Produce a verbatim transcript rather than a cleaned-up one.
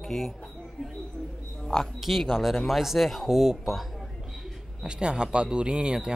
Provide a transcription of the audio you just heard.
Aqui. Aqui, galera, mais é roupa. Mas tem a rapadurinha, tem